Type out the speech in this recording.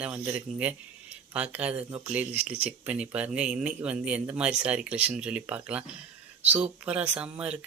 தான் வந்திருக்குங்க. பார்க்காதவங்க ப்ளேலிஸ்ட்டில் செக் பண்ணி பாருங்கள். இன்றைக்கி வந்து எந்த மாதிரி சாரி கலெக்ஷன் சொல்லி பார்க்கலாம். சூப்பராக செம்ம இருக்குது.